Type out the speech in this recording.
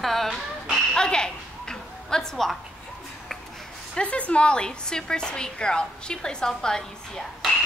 Okay, let's walk. This is Molly, super sweet girl. She plays softball at UCF.